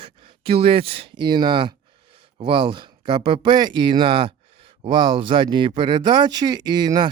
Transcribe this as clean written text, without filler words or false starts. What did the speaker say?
Кілець, і на вал КПП, і на вал задньої передачі, і на